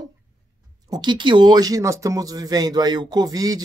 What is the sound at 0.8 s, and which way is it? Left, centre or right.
Speech, right.